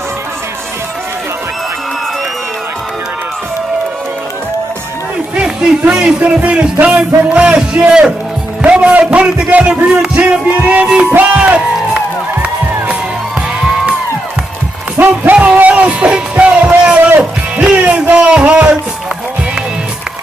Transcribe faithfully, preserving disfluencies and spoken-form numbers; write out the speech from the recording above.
She, she, she's, she's not like, like, like, here it is. three fifty-three is going to beat his time from last year. Come on, put it together for your champion, Andy Potts! From Colorado Springs, Colorado, he is all heart.